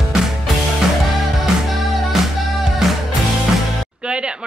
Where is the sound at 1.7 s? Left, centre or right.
Centre.